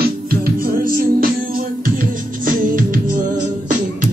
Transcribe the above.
The person you were kissing wasn't.